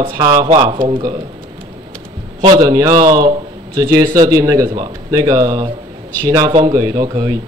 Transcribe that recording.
插画风格，或者你要直接设定那个什么，那个其他风格也都可以。